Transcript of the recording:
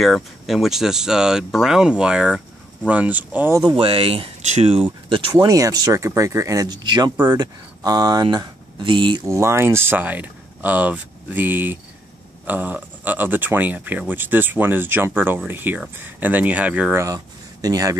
Here, in which this brown wire runs all the way to the 20 amp circuit breaker, and it's jumpered on the line side of the 20 amp here, which this one is jumpered over to here, and then you have your